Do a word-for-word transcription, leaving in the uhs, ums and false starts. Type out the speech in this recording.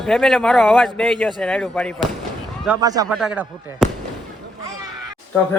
Family, મારો અવાજ બે ગયો છે રાયડું પાડી પાડી. જો પાછા ફટાકડા ફૂટે તો.